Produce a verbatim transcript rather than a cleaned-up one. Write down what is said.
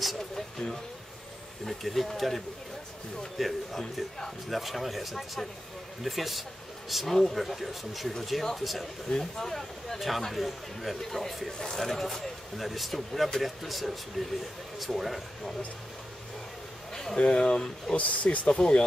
Mm. Det är mycket rikare i boken. Det är det ju alltid. Så därför ska man helst inte se. Men det finns små böcker som Jules och Jim till exempel. Mm. Kan bli en väldigt bra film. Där det inte, men när det är stora berättelser så blir det svårare. Ja, ehm, och sista frågan.